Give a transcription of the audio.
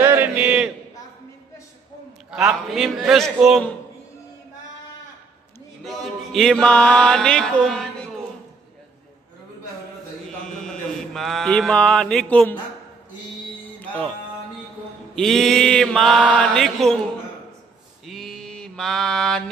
নি কাফ মিম পেশ কুম ইমানিকুম ইমানিকুম ইমানিকুম।